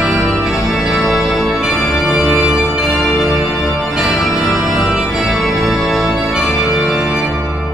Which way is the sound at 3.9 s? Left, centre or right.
Centre.